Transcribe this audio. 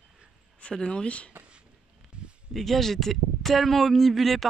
Ça donne envie. Les gars, j'étais tellement omnibulée par